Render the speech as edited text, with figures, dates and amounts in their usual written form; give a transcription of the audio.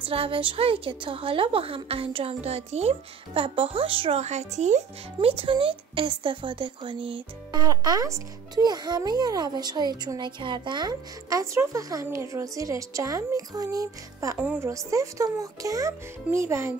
از روش هایی که تا حالا با هم انجام دادیم و باهاش راحتید می‌تونید استفاده کنید. در اصل توی همه روش های چونه کردن اطراف خمیر رو زیرش جمع می‌کنیم و اون رو سفت و محکم می‌بندیم.